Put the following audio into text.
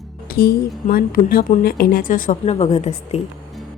की मन पुन्हा पुन्हा येण्याचं स्वप्न बघत असते.